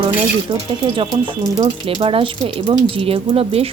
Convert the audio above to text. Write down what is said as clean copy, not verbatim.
ফোড়নের ভিতর থেকে যখন সুন্দর ফ্লেভার আসবে এবং জিরেগুলো বেশ